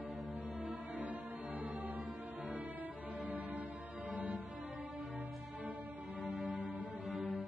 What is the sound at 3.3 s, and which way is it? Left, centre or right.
Music, right.